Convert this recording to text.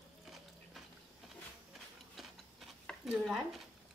De l'ail.